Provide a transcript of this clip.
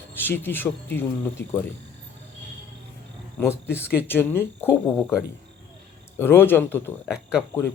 স্মৃতিশক্তির উন্নতি করে, মস্তিষ্কের জন্যে খুব উপকারী। রোজ অন্তত 1 কাপ করে।